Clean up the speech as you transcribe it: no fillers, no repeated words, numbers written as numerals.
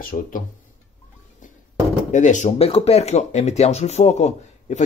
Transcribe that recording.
Sotto. E adesso un bel coperchio e mettiamo sul fuoco e facciamo.